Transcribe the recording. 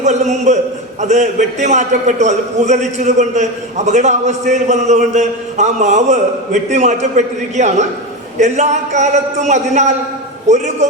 കൊല്ലം മുമ്പ് അത് വെട്ടിമാറ്റപ്പെട്ടു. അത് പൂതലിച്ചത് കൊണ്ട്, അപകടാവസ്ഥയിൽ വന്നതുകൊണ്ട് ആ മാവ് വെട്ടിമാറ്റപ്പെട്ടിരിക്കുകയാണ്. എല്ലാ കാലത്തും അതിനാൽ ഒരു